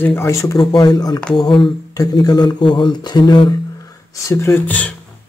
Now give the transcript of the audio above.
Isopropyl alcohol, technical alcohol, thinner, spirit.